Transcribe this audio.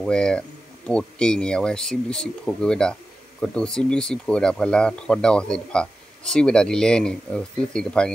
ဝဲ ပိာ်တ့ၢ်န့ၣ် အဝဲစံးဘျုးစံးဖှိၣ်က့ၤဝဲဒၣ် ကတိၤစံးဘျုးစံးဖှိၣ်ဝဲဒၣ်ပှၤလၢထီဒါအီၤသ့ၣ်တဖၣ် စံးဝဲဒၣ်ဒ်လဲၣ်န့ၣ် သုသ့ၣ်တဖၣ်န့ၣ်